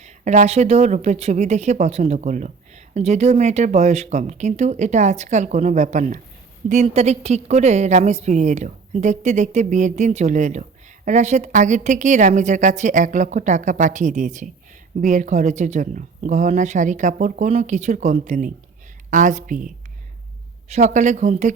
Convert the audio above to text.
রাশেদও রূপের ছবি দেখে পছন্দ করলো। যদিও মেয়েটার বয়স কম, কিন্তু এটা আজকাল কোনো ব্যাপার না। দিন তারিখ ঠিক করে রামিজ ফিরে এলো। দেখতে দেখতে বিয়ের দিন চলে এলো। রাশেদ আগের থেকেই রামিজের কাছে 1 লক্ষ টাকা পাঠিয়ে দিয়েছে বিয়ের খরচের জন্য। গহনা, শাড়ি, কাপড় কোনো কিছুর কমতি নেই। আজ বিয়ে। সকালে ঘুম থেকে।